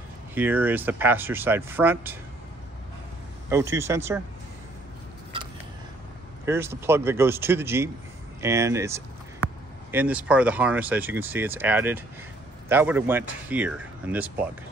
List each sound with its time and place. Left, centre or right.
0.3 s speech: centre
3.4 s speech: centre
6.4 s speech: centre